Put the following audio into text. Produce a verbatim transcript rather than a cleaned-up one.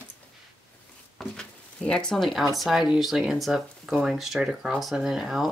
The X on the outside usually ends up going straight across and then out.